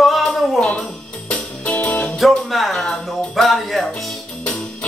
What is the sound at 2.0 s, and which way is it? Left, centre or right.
Speech, centre.